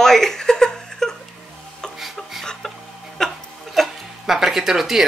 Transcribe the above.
Ma perché te lo tira?